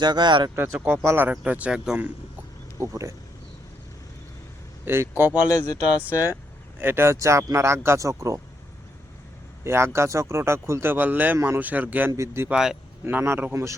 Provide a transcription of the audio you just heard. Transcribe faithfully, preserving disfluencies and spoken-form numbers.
জায়গায়, আরেকটা হচ্ছে কপাল, আরেকটা হচ্ছে একদম উপরে। এই কপালে যেটা আছে এটা হচ্ছে আপনার আজ্ঞাচক্র। এই আজ্ঞাচক্রটা খুলতে পারলে মানুষের জ্ঞান বৃদ্ধি পায়, নানা রকমের।